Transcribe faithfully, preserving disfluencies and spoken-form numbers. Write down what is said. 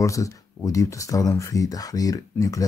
Forces، ودي بتستخدم في تحرير nuclei.